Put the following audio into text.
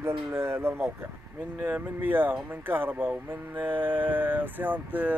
للموقع من مياه ومن كهرباء ومن صيانة.